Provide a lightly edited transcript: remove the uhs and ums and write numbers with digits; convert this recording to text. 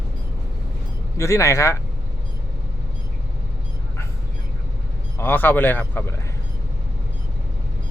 อยู่ที่ไหนคะ อ๋อ เข้าไปเลยครับ เข้าไปเลย